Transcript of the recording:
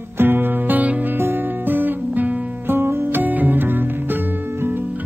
(no speech)